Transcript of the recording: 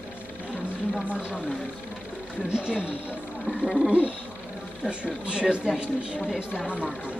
Da müssen wir mal sammeln. Für Stimmen. Das stört mich nicht. Oder ist der Hammer?